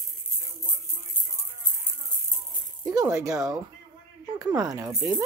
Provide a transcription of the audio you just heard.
You can let go. Oh, come on, Opie.